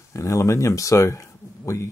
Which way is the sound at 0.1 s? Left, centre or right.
Left.